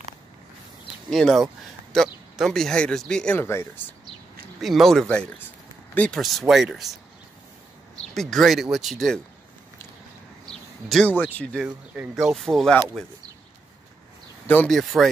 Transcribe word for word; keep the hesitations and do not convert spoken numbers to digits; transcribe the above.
You know, don't, don't be haters. Be innovators. Be motivators. Be persuaders. Be great at what you do. Do what you do and go full out with it. Don't be afraid.